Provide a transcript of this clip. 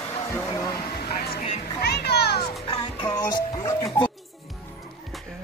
No.